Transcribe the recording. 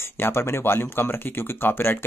यहाँ पर मैंने वॉल्यूम कम रखी क्योंकि कॉपीराइट का।